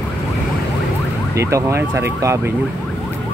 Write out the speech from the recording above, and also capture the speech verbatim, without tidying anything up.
Dito ko ngayon sa Recto Avenue.